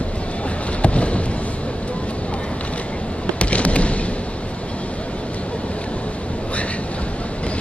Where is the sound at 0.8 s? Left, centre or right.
Left.